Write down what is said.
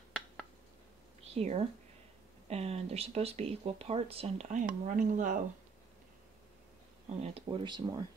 here, and they're supposed to be equal parts, and I am running low. I'm gonna have to order some more.